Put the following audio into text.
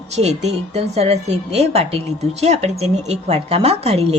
છે તે એકદમ સરસ રીતે વાટી લીધું છે. આપણે તેને એક વાટકામાં કાઢી લઈએ.